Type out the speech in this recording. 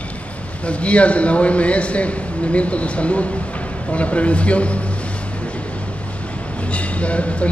Las guías de la OMS, lineamientos de salud para la prevención.